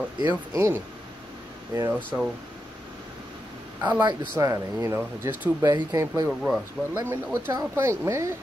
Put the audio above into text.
If any. You know, so I like the signing, you know. Just too bad he can't play with Russ. But let me know what y'all think, man.